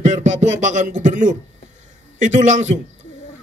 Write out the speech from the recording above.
DPR Papua, bahkan gubernur. Itu langsung.